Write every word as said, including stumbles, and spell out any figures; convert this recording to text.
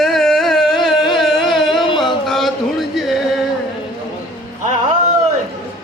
માતા ધૂણજે. હાય હાય.